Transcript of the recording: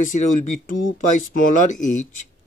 Will be 2 pi smaller h.